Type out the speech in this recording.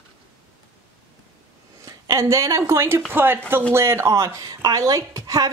And then I'm going to put the lid on. I like having